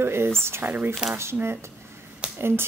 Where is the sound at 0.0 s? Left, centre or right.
Right.